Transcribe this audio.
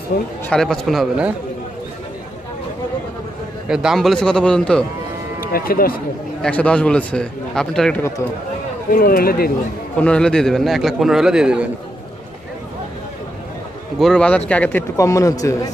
5.5 মণ হবে না? এর দাম বলেছে কত পর্যন্ত? 110। 110 বলেছে। আপনার টার্গেট কত? 15 হলে দিয়ে দেবেন। 15 হলে দিয়ে দেবেন না? 1 লাখ 15 হলে দিয়ে দেবেন। গরুর বাজার কি আগে থেকে একটু কম মনে হচ্ছে?